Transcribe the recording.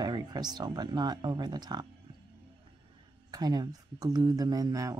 Every crystal, but not over the top. Kind of glue them in that